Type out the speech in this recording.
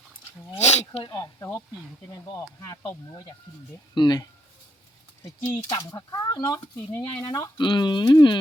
โอ้ย เคยออกแต่ว่าปีมันจะแม่นบ่ออก หาต้มมื้ออยากกินเด้ นี่ ไปจี้ต่ำคักๆ เนาะ ตีนใหญ่ๆ นะเนาะ